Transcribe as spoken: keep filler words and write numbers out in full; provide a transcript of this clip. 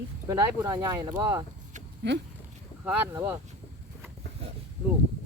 เป็นได้ผู้ใหญ่แล้วบ่ หึ คาดแล้วบ่ ลูก